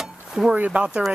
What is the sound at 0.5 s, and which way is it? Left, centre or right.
Speech, right.